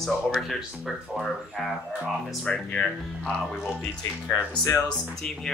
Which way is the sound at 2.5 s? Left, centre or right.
Centre.